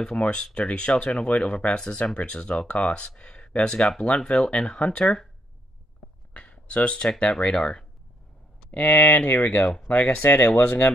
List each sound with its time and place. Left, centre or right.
0.0 s speech: left
5.0 s speech: centre
6.3 s a sound: left
7.1 s speech: centre
8.6 s speech: left